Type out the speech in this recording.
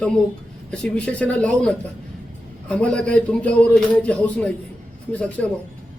तमुक अशी विशेषणं लावू नका. आम्हाला काही तुमच्यावर येण्याची हौस नाही आहे, आम्ही सक्षम आहोत.